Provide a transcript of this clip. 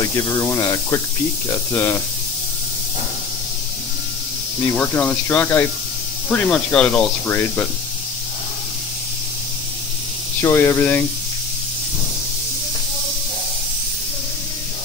I give everyone a quick peek at me working on this truck. I pretty much got it all sprayed, but show you everything.